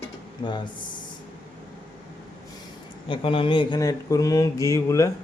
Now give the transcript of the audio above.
বাস, এখন আমি এখানে অ্যাড করবো ঘিগুলা।